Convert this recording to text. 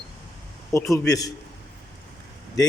31.